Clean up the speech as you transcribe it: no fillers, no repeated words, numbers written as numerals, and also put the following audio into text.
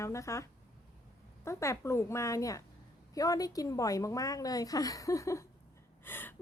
นะคะ ตั้งแต่ปลูกมาเนี่ย พี่อ้อได้กินบ่อยมากๆเลยค่ะ